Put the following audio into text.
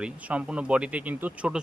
সম্পূর্ণ বডিতে কিন্তু ছোট।